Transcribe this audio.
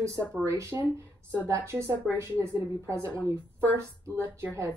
Separation. So that true separation is going to be present when you first lift your head.